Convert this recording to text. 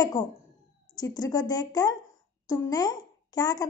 देखो, चित्र को देखकर तुमने क्या करना।